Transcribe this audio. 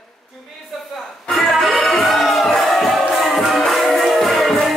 To me is a fan.